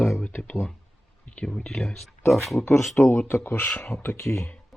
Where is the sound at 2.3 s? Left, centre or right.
Centre.